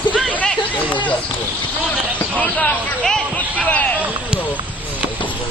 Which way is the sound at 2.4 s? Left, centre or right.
Left.